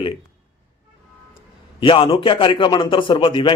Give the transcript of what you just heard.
या अनोख्या कार्यक्रमानंतर सर्व दिव्यांग.